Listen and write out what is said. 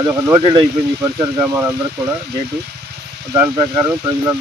అది ఒక నోటెడ్ అయిపోయింది ఈ పరిసర గ్రామాలందరికీ కూడా డేటు. దాని ప్రకారం ప్రజలందరూ.